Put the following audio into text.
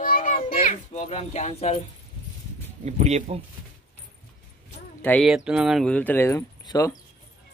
Friends, programme cancel. ఇప్పుడు చెప్పు, try చేస్తున్నాం కానీ కుదురుతలేదు. సో.